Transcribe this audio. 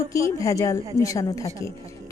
কি ভেজাল মিশানো থাকে।